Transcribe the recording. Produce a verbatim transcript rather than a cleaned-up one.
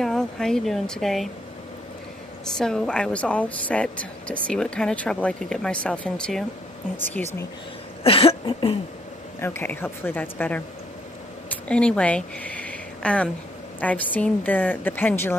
Y'all, how you doing today? So I was all set to see what kind of trouble I could get myself into. Excuse me. Okay, hopefully that's better. Anyway, um, I've seen the, the pendulum.